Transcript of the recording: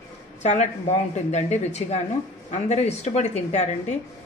చాలా బాగుంటుందండి, రుచిగాను అందరూ ఇష్టపడి తింటారండి.